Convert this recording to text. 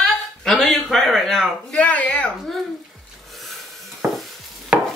I know you're crying right now. Yeah, I am.